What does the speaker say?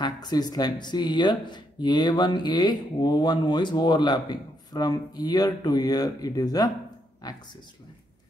Axis line. See here, A1A, O1O is overlapping. From here to here, it is a axis line.